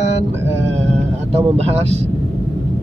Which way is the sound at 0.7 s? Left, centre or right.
Right.